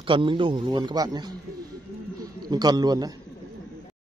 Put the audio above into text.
Cần mình đủ luôn các bạn nhé. Mình cần luôn đấy.